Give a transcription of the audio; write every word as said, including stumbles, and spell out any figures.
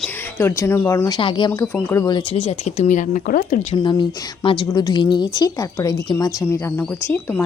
তো ওর জন্য বড়মশাই আগে আমাকে ফোন করে বলেছিল যে আজকে তুমি রান্না করো, তোর জন্য আমি মাছগুলো ধুয়ে নিয়েছি। তারপরে এদিকে মাছ আমি রান্না করছি। তো।